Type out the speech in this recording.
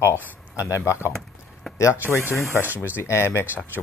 Off and then back on. The actuator in question was the Airmix actuator.